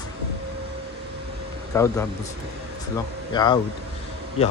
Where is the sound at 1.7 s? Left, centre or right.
Centre.